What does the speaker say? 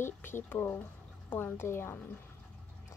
Eight people won the.